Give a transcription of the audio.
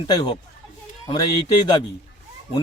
হোক, আমরা এইটাই দাবি।